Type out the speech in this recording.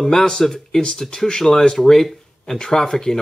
Massive institutionalized rape and trafficking.